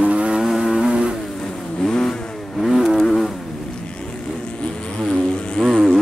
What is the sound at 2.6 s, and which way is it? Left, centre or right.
Vehicle, centre.